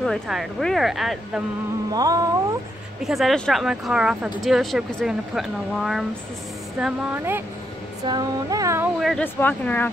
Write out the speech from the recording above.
Really tired. We are at the mall because I just dropped my car off at the dealership because they're going to put an alarm system on it. So now we're just walking around.